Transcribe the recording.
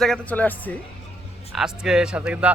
জায়গাতে চলে আসছি আজকে, সাথে কিন্তু।